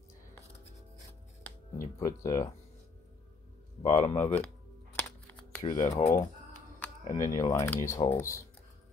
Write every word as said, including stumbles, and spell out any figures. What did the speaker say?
And you put the bottom of it through that hole, and then you line these holes.